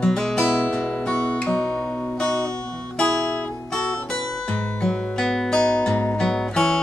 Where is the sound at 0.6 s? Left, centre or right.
Left.